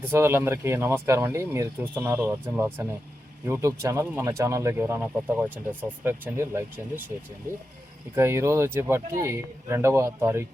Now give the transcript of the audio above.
సోదరులందరికీ నమస్కారం అండి. మీరు చూస్తున్నారు అర్జున్ వ్లాగ్స్ అనే యూట్యూబ్ ఛానల్. మన ఛానల్లోకి ఎవరైనా కొత్తగా వచ్చింటే సబ్స్క్రైబ్ చేయండి, లైక్ చేయండి, షేర్ చేయండి. ఇక ఈరోజు వచ్చేపాటికి 2వ తారీఖు.